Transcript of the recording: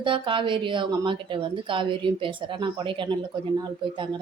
தான் காவேரி அவங்க அம்மா கிட்ட வந்து காவேரியும் பேசுகிறா. நான் கொடைக்கானலில் கொஞ்ச நாள் போய் தங்குறேன்.